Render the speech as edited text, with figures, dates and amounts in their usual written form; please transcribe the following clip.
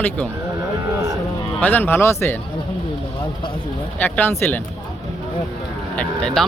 আলাইকুম ভাইজান, ভালো আছেন? আলহামদুলিল্লাহ, ভালো আছি ভাই। একটা আনছিলেন? একটাই। দাম।